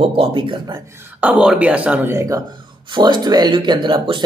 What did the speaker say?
Copy करना है। अब और भी आसान हो जाएगा। फर्स्ट वैल्यू के अंदर आपको।